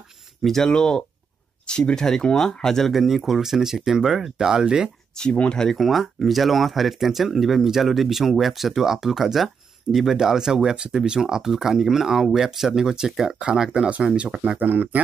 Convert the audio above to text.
Mijalo 14 tarik ong·a, 2021-ni September, da·alde 15 tarik ong·a. Mijalo anga tariatgenchim, indiba mijalode bisong website-o upload ka·ja. Indiba da·alsa website-o bisong upload ka·ani gimin anga website-niko check ka·na gita na·songna mesokatna gita nangnikenga.